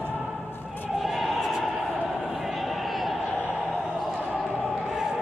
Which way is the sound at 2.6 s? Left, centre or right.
Centre.